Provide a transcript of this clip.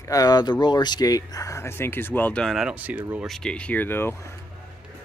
The roller skate, I think, is well done. I don't see the roller skate here, though.